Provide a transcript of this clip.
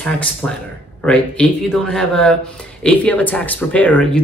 Tax planner, right? If you have a tax preparer, you